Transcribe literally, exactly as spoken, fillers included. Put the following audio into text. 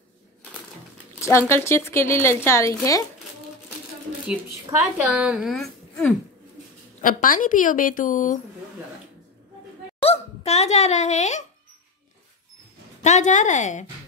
Uncle chips के लिए ललचा रही है। चिप्स खत्म। अब पानी पियो बेतू। कहाँ जा रहा है, कहाँ जा रहा है?